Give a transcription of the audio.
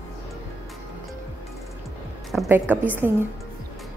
अब बैक का पीस लेंगे।